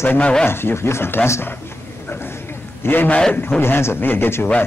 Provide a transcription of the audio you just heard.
Like my wife, you're fantastic. You ain't married? Hold your hands up. Me, I get you a wife.